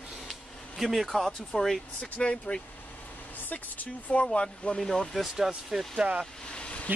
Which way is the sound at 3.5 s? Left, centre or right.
Left.